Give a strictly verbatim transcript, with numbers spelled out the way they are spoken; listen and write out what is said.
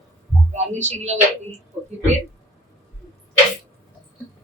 गार्निशिंगला वरती कोथिंबीर.